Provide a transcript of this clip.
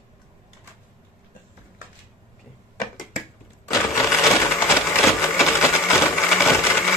Okay.